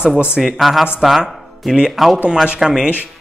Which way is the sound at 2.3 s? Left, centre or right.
Centre.